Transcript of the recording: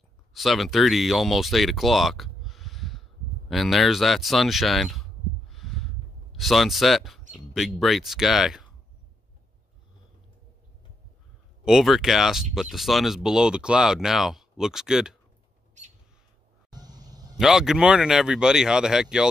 7:30, almost 8 o'clock. And there's that sunshine. Sunset, big bright sky. Overcast, but the sun is below the cloud now. Looks good. Well, good morning, everybody. How the heck y'all